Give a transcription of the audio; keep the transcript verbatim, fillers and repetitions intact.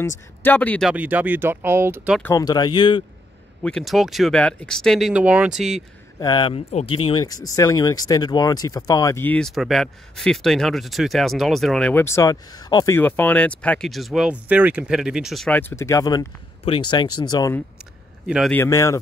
w w w dot old dot com dot a u. We can talk to you about extending the warranty, um, or giving you an ex-, selling you an extended warranty for five years for about fifteen hundred to two thousand dollars. They're on our website. Offer you a finance package as well. Very competitive interest rates with the government putting sanctions on, you know, the amount of